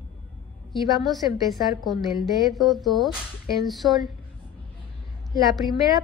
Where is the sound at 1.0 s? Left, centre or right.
Centre.